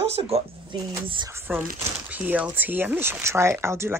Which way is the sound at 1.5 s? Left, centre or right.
Right.